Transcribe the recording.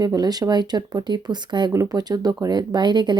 বলে সবাই চটপটি ফুচকা এগুলো পছন্দ করে। বাইরে গেলে।